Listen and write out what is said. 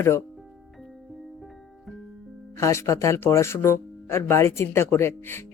হাসপাতাল, পড়াশুনো আর বাড়ি চিন্তা করে।